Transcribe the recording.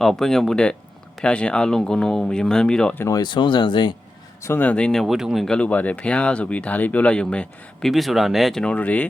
ပွင့်ခဲ့မှုတဲ့ဖျားရှင်အားလုံးဂုဏ်တော်ရမန်းပြီးတော့ကျွန်တော်ရဲ့ဆွမ်းဆန်စိမ်းနဲ့ဝတ္ထုဝင်ကပ်လို့ပါတယ်ဖျားဆိုပြီးဒါလေးပြောလိုက်ရုံပဲ။ပြီးပြီဆိုတာနဲ့ကျွန်တော်တို့တွေ။